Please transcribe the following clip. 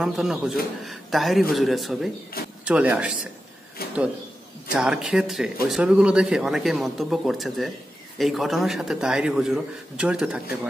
স্বনামধন্য হুজুর তাহেরী হুজুরের ছবি চলে আসছে। তো যার ক্ষেত্রে ওই ছবিগুলো দেখে অনেকেই মন্তব্য করছে যে এই ঘটনার সাথে তাহেরী হুজুরও জড়িত থাকতে পারে।